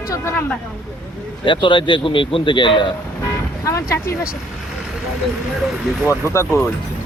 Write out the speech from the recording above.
14 number. এত রাইতে তুমি কোন থেকে এলা? আমার চাচির বাসা। তোমার জুতা কই?